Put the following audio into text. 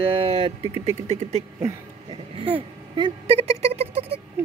Tik, tik, tik, tik. Tik, tik, tik, tik, tik, tik.